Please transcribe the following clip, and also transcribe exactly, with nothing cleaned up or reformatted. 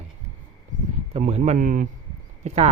แต่เหมือนมัน ไม่กล้า